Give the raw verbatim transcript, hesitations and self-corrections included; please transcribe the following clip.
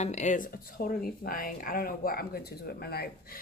Is totally flying. I don't know what I'm going to do with my life.